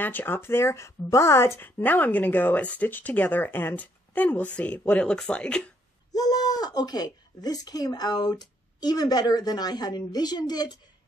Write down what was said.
Match up there, but now I'm going to go stitch together and then we'll see what it looks like. La la! Okay, this came out even better than I had envisioned it.